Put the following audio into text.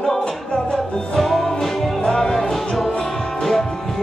Know now that there's only love and joy at the